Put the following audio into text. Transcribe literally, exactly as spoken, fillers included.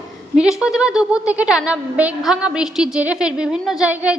বৃহস্পতিবার দুপুর থেকে টানা মেঘভাঙা বৃষ্টির জেরে ফের বিভিন্ন জায়গায়।